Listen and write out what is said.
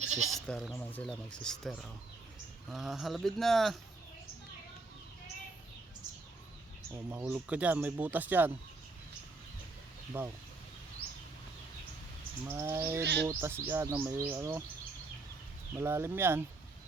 Sister naman sila, mag-sister. Oh. Ah, halabid na. Oh, mahulog ka dyan, may butas dyan. Baw. May butas dyan, oh, may ano, malalim yan.